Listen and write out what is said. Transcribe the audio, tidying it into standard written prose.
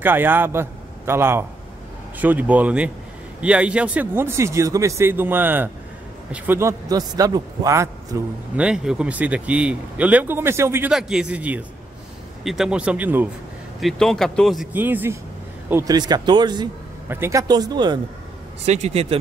Caiaba, tá lá, ó. Show de bola, né? E aí já é o segundo esses dias. Eu comecei de uma, acho que foi de uma CW4, né? Eu comecei daqui. Eu lembro que eu comecei um vídeo daqui esses dias. E estamos começando de novo. Triton 14, 15 ou 314, mas tem 14 do ano. 180.